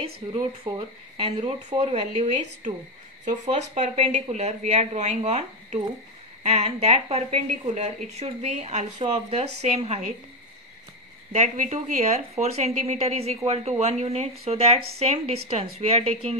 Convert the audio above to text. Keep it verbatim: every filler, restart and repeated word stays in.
Is root four and root four value is two. So first perpendicular we are drawing on two, and that perpendicular it should be also of the same height that we took here. four centimeter is equal to one unit, so that same distance we are taking.